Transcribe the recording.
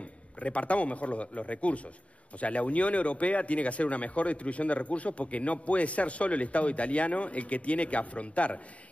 Repartamos mejor los recursos. O sea, la Unión Europea tiene que hacer una mejor distribución de recursos porque no puede ser solo el Estado italiano el que tiene que afrontar.